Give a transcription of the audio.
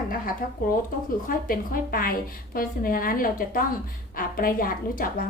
นะคะ ถ้า growth ก็คือค่อยเป็นค่อยไป เพราะฉะนั้นเราจะต้องประหยัดรู้จักวาง